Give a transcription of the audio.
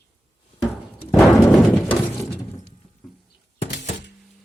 (no speech)